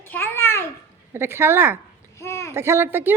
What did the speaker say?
খেলাই। এটা খেলা? হ্যাঁ। তা খেলাটা কি?